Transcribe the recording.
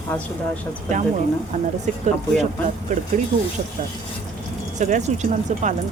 हा सुद्धा अशाच त्यामुळं पद्धतीनं अनारसे करपू कापूया आपण. शकतात, कडकडीत होऊ शकतात. सगळ्या सूचनांचं पालन.